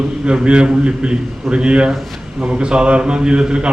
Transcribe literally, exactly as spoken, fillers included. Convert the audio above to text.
ഗർഭിണിയായ പുള്ളിപ്പുലി തുടങ്ങിയ നമുക്ക് സാധാരണ ജീവിതത്തിൽ.